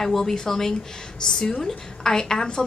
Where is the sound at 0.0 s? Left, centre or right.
Centre.